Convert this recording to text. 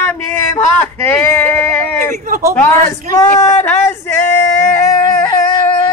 ימים ההם בזמן הזה.